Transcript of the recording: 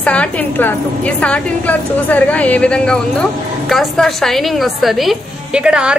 Satin cloth, ఈ satin cloth చూసారుగా ఏ విధంగా ఉందో, కాస్త షైనింగ్ వస్తుంది. ఇక్కడ.